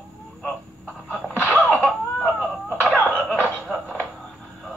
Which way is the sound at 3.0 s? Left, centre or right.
Centre.